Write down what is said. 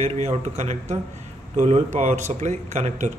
Where we have to connect the 12 volt power supply connector.